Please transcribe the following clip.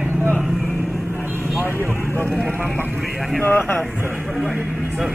How are you?